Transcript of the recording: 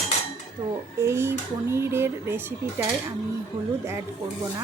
তো এই পনিরের রেসিপিটায় আমি হলুদ অ্যাড করব না।